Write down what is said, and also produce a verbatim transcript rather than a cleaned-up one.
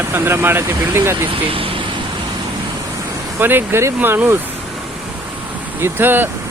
पंधरा माळ्याच्या बिल्डिंगा दिसतील, पण एक गरीब माणूस जिथं.